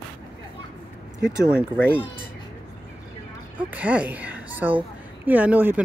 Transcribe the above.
You're doing great. Okay, so yeah, I know it had been